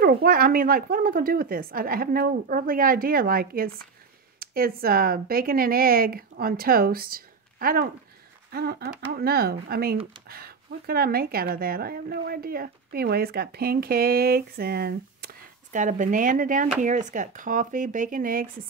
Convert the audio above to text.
Or what? I mean, like, what am I going to do with this? I have no earthly idea. Like, it's bacon and egg on toast. I don't know. I mean, what could I make out of that? I have no idea. Anyway, it's got pancakes and it's got a banana down here. It's got coffee, bacon, eggs.